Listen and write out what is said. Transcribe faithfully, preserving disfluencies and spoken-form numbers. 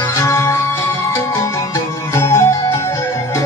(no speech)